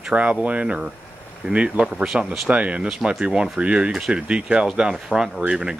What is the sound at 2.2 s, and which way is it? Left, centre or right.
Speech, right.